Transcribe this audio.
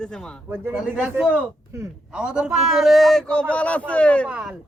তাহলে দেখো আমাদের উপরে কপাল আছে। কপাল।